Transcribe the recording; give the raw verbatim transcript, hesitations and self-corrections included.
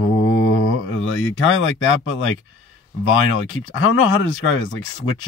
Like, kind of like that, but like vinyl. It keeps, I don't know how to describe it. It's like switching.